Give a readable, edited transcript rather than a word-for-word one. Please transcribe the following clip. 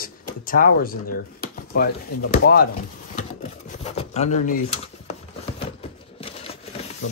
The tower's in there, but in the bottom, underneath the